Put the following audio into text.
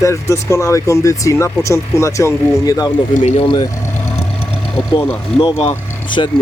Też w doskonałej kondycji, na początku naciągu, niedawno wymieniony. Opona nowa, przednia.